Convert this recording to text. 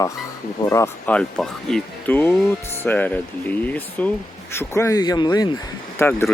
В горах Альпах. І тут серед лісу шукаю я млин. Так, друзі.